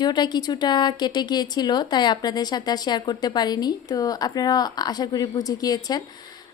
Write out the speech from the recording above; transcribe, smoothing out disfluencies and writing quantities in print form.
ভিডিওটা কিছুটা কেটে গিয়েছিল, তাই আপনাদের সাথে আর শেয়ার করতে পারিনি। তো আপনারা আশা করি বুঝে গিয়েছেন।